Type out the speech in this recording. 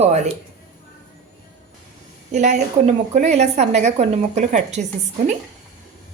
ఇలా కొన్ని ముక్కలు, ఇలా సన్నగా కొన్ని ముక్కలు కట్ చేసేసుకుని.